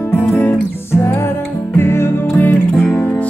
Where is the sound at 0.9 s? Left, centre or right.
Left.